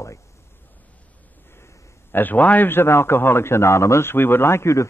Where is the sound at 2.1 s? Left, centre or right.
Left.